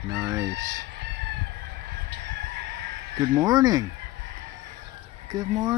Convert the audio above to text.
Nice. Good morning. Good morning.